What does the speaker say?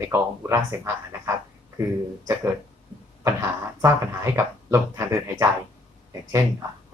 ในกองอุราเสมหะนะครับ คือจะเกิด ปัญหาสร้างปัญหาให้กับระบบทางเดินหายใจ อย่างเช่น